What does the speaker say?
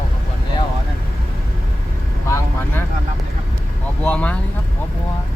ขบวนแล้ว นั่น บางขวัญนะ ต้อนรับเลยครับ ขอบัวมาเลยครับขอบัว